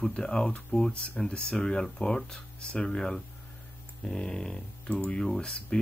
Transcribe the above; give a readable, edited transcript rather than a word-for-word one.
Put the outputs and the serial port, serial to USB.